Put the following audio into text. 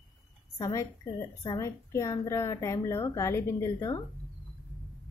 సమైక్యాంధ్ర టైంలో ఖాళీ బిందెలతో.